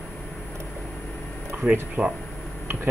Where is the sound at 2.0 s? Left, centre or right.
Right.